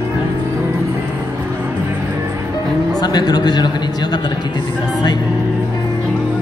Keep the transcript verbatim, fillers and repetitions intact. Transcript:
さんびゃくろくじゅうろくにちよかったら聴いてってください。